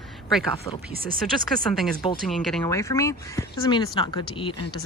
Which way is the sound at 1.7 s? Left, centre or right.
Centre.